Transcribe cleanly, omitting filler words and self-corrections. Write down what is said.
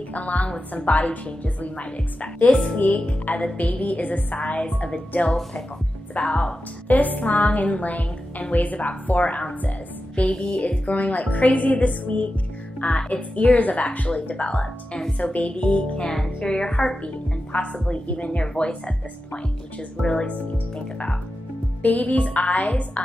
Along with some body changes we might expect. This week, the baby is the size of a dill pickle. It's about this long in length and weighs about 4 ounces. Baby is growing like crazy this week. Its ears have actually developed, and so baby can hear your heartbeat and possibly even your voice at this point, which is really sweet to think about. Baby's eyes